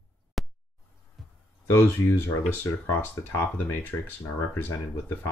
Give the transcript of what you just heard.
Those views are listed across the top of the matrix and are represented with the